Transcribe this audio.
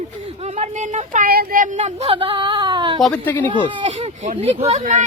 আমার মেয়ের নাম পায়েল দেবনাথ বাবা। কবে থেকে নিখোঁজ? নিখোঁজ।